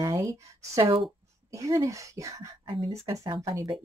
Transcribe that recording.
So even if, I mean, this is going to sound funny, but